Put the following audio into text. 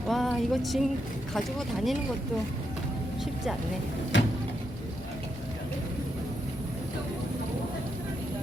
와, 이거 짐 가지고 다니는 것도 쉽지 않네.